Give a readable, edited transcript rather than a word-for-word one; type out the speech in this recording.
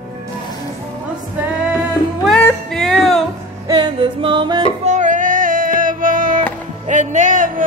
I'll stand with you in this moment forever and never.